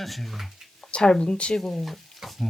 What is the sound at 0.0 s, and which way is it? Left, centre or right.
Speech, centre.